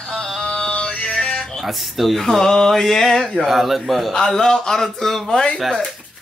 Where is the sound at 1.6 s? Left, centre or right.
Centre.